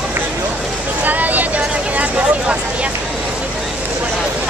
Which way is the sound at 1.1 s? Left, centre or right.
Right.